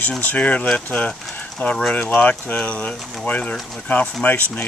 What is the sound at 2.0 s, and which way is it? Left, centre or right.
Speech, left.